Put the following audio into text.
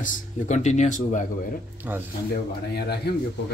यो continuous ऊ भएको भएर हामीले अब भाँडा यहाँ राख्यौँ, यो।